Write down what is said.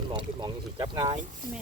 หมองเป็นหมองจังสิจับง่าย